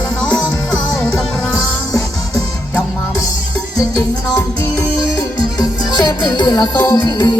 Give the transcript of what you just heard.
น้องเข้าตำรา จะมา จะจริงน้องพี่ เชฟดีละโซพี